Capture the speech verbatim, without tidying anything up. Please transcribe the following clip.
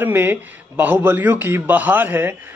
में बाहुबलियों की बहार है।